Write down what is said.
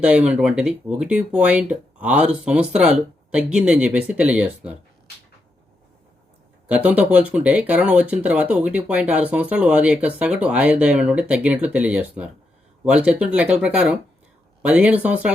అనేటువంటిది 1.6 సంవత్సరాలు తగ్గిందని చెప్పేసి తెలియజేస్తున్నారు. గతంతో పోల్చుకుంటే కరోనా వచ్చిన తర్వాత 1.6 సంవత్సరాలు వారి యొక్క సగటు ఆయుర్దాయం అనేటువంటి తగ్గినట్లు తెలియజేస్తున్నారు. వాళ్ళు చెప్తున్న లెక్కల ప్రకారం 15 సంవత్సరాల.